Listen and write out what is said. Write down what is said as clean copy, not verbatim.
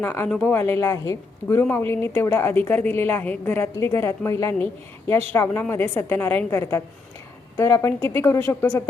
अनुभव आलेला आहे. गुरुमाऊलींनी तेवढा अधिकार दिलेला आहे. घरातली घरात महिलांनी या श्रावणामध्ये सत्यनारायण करतात. तर आपण किती करू शकतो?